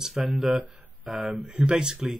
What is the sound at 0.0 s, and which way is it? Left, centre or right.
Speech, centre.